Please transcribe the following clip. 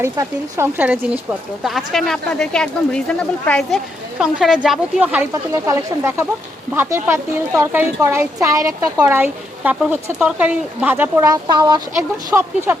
হাঁড়ি পাতিল, সংসারের জিনিসপত্র। তো আজকে আমি আপনাদেরকে একদম রিজনেবল প্রাইসে সংসারের যাবতীয় হাঁড়ি পাতিলের কালেকশন দেখাবো। ভাতের পাতিল, তরকারি কড়াই, চায়ের একটা কড়াই, তারপর হচ্ছে তরকারি ভাজা পোড়া তাওয়া, একদম সব কিছু।